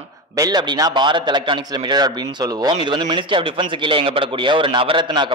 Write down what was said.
Bell அப்படின்னா Bharat electronics limited அப்படின்னு சொல்லுவோம். இது வந்து ministry of defence கீழே இயங்கப்படக்கூடிய ஒரு நவரத்னா.